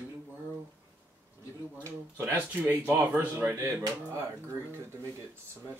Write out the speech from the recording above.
Give it a whirl. Give it a whirl. So that's 2 8-bar verses right there, bro. I agree, cause to make it symmetrical.